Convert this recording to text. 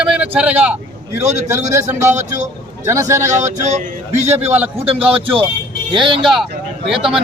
చర్యగా ఈరోజు తెలుగుదేశం కావచ్చు, జనసేన కావచ్చు, బీజేపీ వాళ్ళ కూటమి కావచ్చు, ఏయంగా ప్రియతమ.